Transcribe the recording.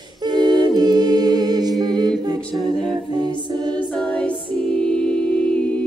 In each pretty picture their faces I see.